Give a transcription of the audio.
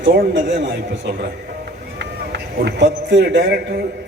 தோணுனதை நான் இப்போ சொல்கிறேன். ஒரு 10 டைரக்டர்.